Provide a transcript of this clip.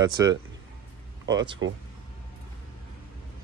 That's it. Oh, that's cool.